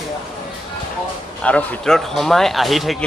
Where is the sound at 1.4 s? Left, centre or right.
Centre.